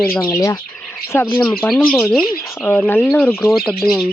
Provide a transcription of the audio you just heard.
வருவாங்க இல்லையா? ஸோ அப்படி நம்ம பண்ணும்போது நல்ல ஒரு க்ரோத் அப்படின்னு.